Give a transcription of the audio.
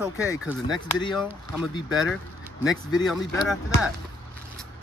Okay, because the next video, I'm gonna be better. Next video, I'm gonna be better after that.